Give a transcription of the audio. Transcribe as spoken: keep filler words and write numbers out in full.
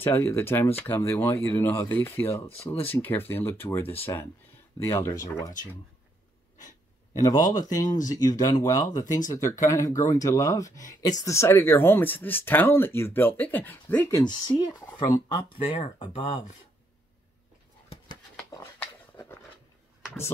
Tell you the time has come. They want you to know how they feel. So listen carefully and look toward the sun. The elders are watching. And of all the things that you've done well, the things that they're kind of growing to love, it's the site of your home. It's this town that you've built. They can, they can see it from up there above. It's